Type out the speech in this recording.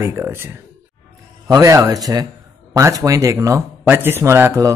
ગયો છે. હવે આવે છે 5.1નો 25મો દાખલો.